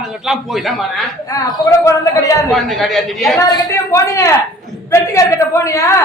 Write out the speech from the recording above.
போய் தான் வரேன். அப்ப கூட குழந்தை கிடையாது. குழந்தை கிடையாது. எல்லாருக்கிட்டையும் போனீங்க, பெட்டிக்காரர்கிட்ட போனியா?